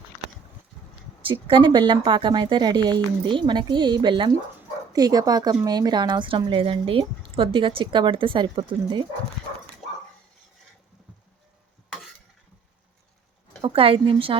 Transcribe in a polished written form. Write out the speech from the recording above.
చిక్కని బెల్లం పాకం అయితే రెడీ అయ్యింది. మనకి బెల్లం తీగ పాకం ఏమి రానవసరం లేదండి, కొద్దిగా చిక్కబడితే సరిపోతుంది. ఒక 5 నిమిషాలు.